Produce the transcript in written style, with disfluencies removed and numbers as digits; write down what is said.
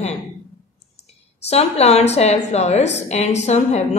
हैं। Some plants have flowers and some have.